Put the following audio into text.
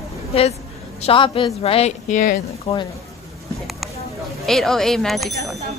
His shop is right here in the corner. 808 Magic Store.